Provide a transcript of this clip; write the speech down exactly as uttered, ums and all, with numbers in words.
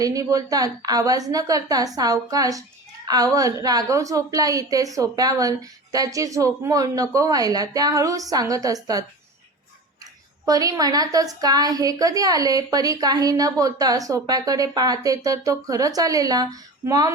शालिनी बोलतात, आवाज न करता सावकाश आवर, राघव झोपला इथे सोफ्यावर, त्याची झोपमोड नको व्हायला, त्या हळूच सांगत असतात. परी मनातच, काय हे कधी आले? परी काही न बोलता सोफ्याकडे पाहते तर तो खरंच आलेला. मॉम.